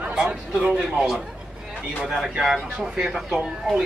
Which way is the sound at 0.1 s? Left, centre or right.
Centre.